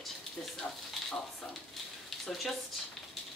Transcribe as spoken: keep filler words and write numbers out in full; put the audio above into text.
This up also. So just